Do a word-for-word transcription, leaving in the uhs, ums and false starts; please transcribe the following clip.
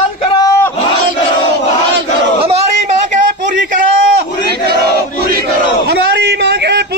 करो, बहाल करो, बहाल करो। हमारी मांगे पूरी करो, पूरी करो, पूरी करो। हमारी मांगे।